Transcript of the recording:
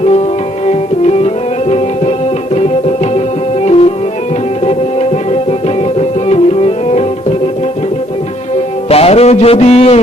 পারো যদি।